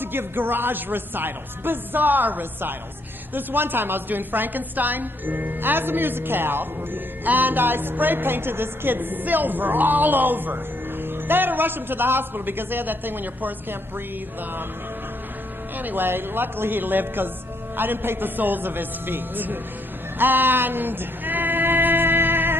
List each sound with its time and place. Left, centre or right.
0.0 s a woman's voice: right
15.8 s speech: right
20.2 s music: right